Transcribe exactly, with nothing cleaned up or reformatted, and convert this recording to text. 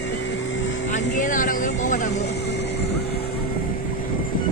அங்கேயே தான் ஆடவங்க போக மாட்டாங்க.